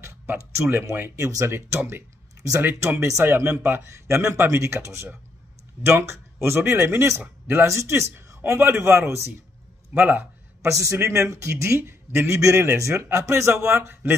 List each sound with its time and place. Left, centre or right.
0.6 s speech: right
1.1 s a man's voice: right
2.6 s a man's voice: right
7.2 s speech: right
7.6 s a man's voice: right
8.4 s speech: right
9.9 s a man's voice: right
10.6 s a man's voice: right